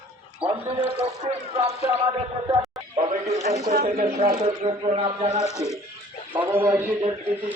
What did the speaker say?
মন্দিরের দক্ষিণ প্রান্তে আমাদের প্রচার কমিটির পক্ষ থেকে সশ্রদ্ধ প্রণাম জানাচ্ছি। সমবয়সীদের প্রীতি।